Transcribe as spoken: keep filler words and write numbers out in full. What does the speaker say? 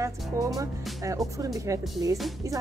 Te komen, uh, ook voor hun begrijpend lezen is dat.